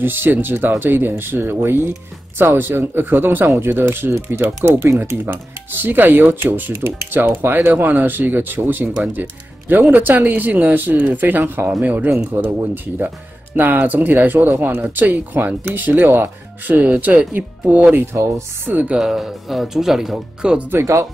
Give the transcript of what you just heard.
去限制到，这一点是唯一造型可动上我觉得是比较诟病的地方。膝盖也有90度，脚踝的话呢是一个球形关节，人物的站立性呢是非常好，没有任何的问题的。那总体来说的话呢，这一款 D16啊，是这一波里头四个主角里头个子最高。